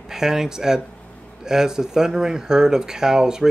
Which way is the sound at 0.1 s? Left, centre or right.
Centre.